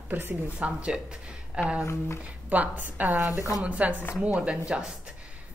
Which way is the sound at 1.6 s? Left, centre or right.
Centre.